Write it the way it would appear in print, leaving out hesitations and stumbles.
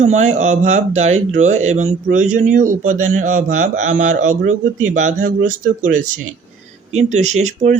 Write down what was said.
সময় অভাব, দারিদ্র্য এবং প্রয়োজনীয় উপাদানের অভাব আমার অগ্রগতি বাধাগ্রস্ত করেছে, কিন্তু শেষ পর্যন্ত।